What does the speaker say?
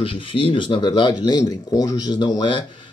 Filhos, na verdade, lembrem, cônjuges não é